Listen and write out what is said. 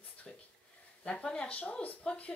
Petits trucs. La première chose, procurez